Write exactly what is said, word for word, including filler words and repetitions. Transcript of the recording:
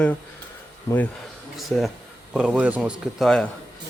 Ми все привезли з Китаю.